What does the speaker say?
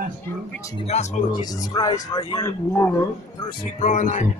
Preaching the gospel of Jesus Christ right here. Thirsty bro and I.